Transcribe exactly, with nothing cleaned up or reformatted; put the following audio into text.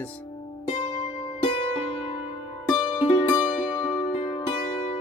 Is.